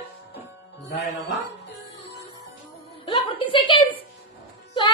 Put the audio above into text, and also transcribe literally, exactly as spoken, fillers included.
Daya naman. Wala, fourteen seconds!